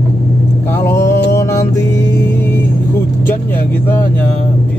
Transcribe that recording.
Kalau nanti hujan ya kita hanya